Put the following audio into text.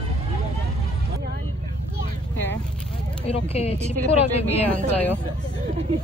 Here. 이렇게 지푸라기 위에 앉아요.